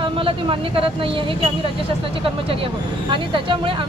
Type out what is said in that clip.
आम्हाला ते मान्य करत नाही आहे की आम्ही राज्य शासनाचे कर्मचारी आहोत आणि त्याच्यामुळे.